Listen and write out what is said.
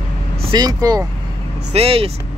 5, 6.